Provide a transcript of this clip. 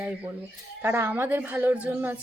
বলবো। তারা আমাদের ভালোর জন্য।